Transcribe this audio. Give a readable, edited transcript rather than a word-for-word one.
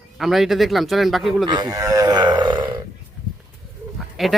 আমরা এটা দেখলাম, চলেন বাকিগুলো দেখি। এটা।